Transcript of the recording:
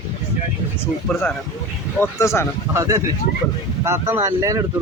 Super സാധനം, ഒത്ത സാധനം. അതെ, സൂപ്പർ. താത്ത നല്ലേനെ എടുത്തു.